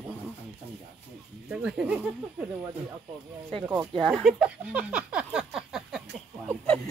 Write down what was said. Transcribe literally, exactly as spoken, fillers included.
จังเลย เดี๋ยววันนี้เอาของไง ใส่กรอกยา หวาน